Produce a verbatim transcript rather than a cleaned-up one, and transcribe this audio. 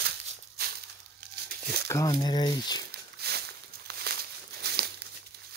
Niște camere aici.